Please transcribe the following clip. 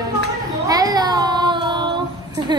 Hello!